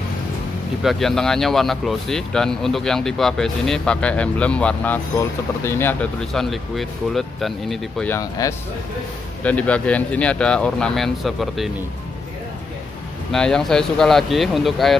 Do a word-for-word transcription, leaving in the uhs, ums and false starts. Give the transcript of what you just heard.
Di bagian tengahnya warna glossy, dan untuk yang tipe A B S ini pakai emblem warna gold seperti ini, ada tulisan liquid cooled, dan ini tipe yang S. Dan di bagian sini ada ornamen seperti ini. Nah, yang saya suka lagi untuk